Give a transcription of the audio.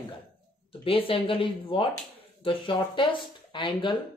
Angle. The base angle is what? The shortest angle.